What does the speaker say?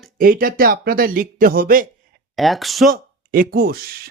এইটাতে আপনাদের লিখতে হবে 121।